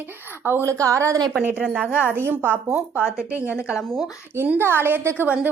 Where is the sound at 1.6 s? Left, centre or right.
Centre.